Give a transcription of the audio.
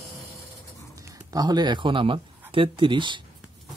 তাহলে এখন আমার 33।